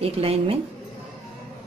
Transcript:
एक लाइन में।